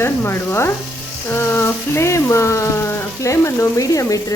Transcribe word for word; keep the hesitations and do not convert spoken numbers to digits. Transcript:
Turn ಮಾಡುವ. Flame ಫ್ಲೇಮನ್ನು medium ಇಟ್ಟರೆ.